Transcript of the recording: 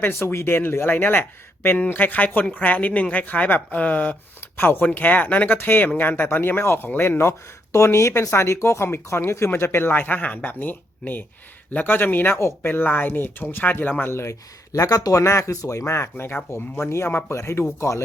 เป็นสวีเดนหรืออะไรเนี่ยแหละ เป็นคล้ายๆคนแคระนิดนึงคล้ายๆ แบบ เผ่าคนแคระนั่นก็เท่เหมือนกันแต่ตอนนี้ยังไม่ออกของเล่นเนาะตัวนี้เป็น San Diego Comic-Con ก็คือมันจะเป็นลายทหารแบบนี้นี่ แล้วก็จะมีหน้าอกเป็นลายนี่ธงชาติเยอรมันเลย แล้วก็ตัวหน้าคือสวยมากนะครับผมวันนี้เอามาเปิดให้ดูก่อนเลย